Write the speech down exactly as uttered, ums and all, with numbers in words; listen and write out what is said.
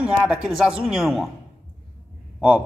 Aqueles azunhão, ó. Ó.